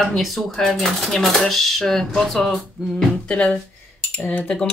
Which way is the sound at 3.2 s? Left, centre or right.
Centre.